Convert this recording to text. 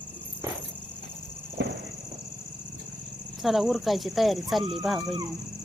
चला, उरकायची तयारी चालली भाऊ बहिणी.